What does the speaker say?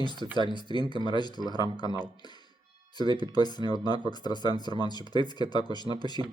Інші соціальні сторінки, мережі, телеграм-канал. Сюди підписаний однаково екстрасенс Роман Шептицький. Також напишіть.